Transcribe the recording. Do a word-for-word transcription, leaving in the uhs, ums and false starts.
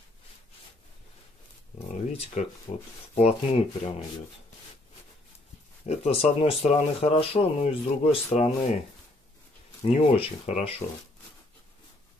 Видите, как вот вплотную прям идет. Это с одной стороны хорошо, но и с другой стороны не очень хорошо.